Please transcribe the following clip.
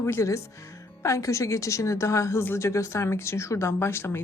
Yapabiliriz. Ben köşe geçişini daha hızlıca göstermek için şuradan başlamayı